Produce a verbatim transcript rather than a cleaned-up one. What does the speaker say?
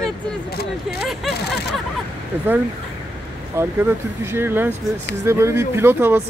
Ettiniz bütün ülkeye. Efendim, arkada Turkish Airlines ve sizde böyle bir pilot havası.